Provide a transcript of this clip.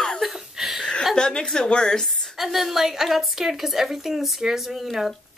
That makes it worse. And then, like, I got scared because everything scares me, you know.